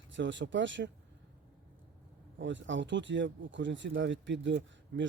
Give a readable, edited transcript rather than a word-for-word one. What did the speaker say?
Це ось перші. Ось, а отут є корінці навіть між.